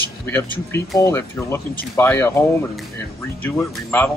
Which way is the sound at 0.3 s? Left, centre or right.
Centre.